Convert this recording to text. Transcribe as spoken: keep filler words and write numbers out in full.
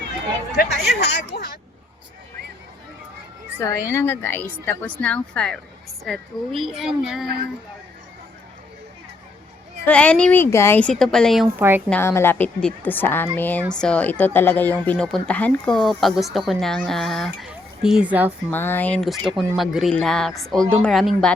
So, ayan na nga guys. Tapos na ang fireworks. At uwian na. Well, anyway guys, ito pala yung park na malapit dito sa amin. So, ito talaga yung pinupuntahan ko pag gusto ko ng ah, peace of mind, gusto ko mag-relax. Although maraming bata.